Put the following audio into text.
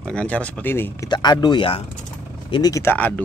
Dengan cara seperti ini, kita adu ya. Ini kita adu.